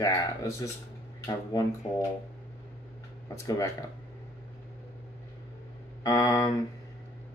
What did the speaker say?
That. Let's just have one coal. Let's go back up.